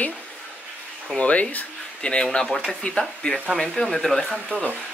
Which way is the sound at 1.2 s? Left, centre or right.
Left.